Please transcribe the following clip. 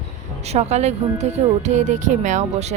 সকালে ঘুম থেকে উঠেই দেখি ম্যাও বসে।